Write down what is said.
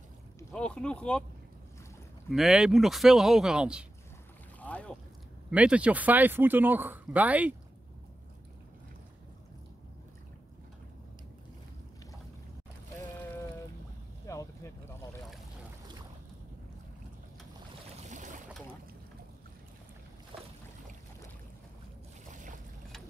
Is het hoog genoeg, Rob? Nee, het moet nog veel hoger, Hans. Ah joh. Metertje of 5 moet er nog bij. Ja, want dan knippen we dan wel weer af. Ja. Kom maar.